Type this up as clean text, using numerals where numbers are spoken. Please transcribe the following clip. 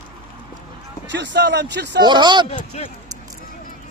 Çık sağlam, çık sağlam. Orhan.